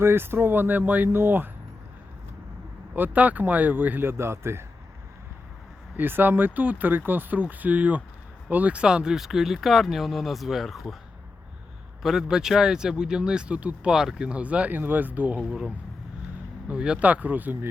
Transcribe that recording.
Зареєстроване майно отак має виглядати. І саме тут реконструкцію Олександрівської лікарні, воно на зверху. Передбачається будівництво тут паркінгу за інвестдоговором. Ну, я так розумію.